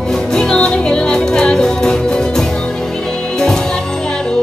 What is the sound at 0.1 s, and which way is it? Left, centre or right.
Music, centre.